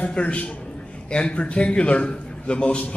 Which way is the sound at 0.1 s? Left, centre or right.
Left.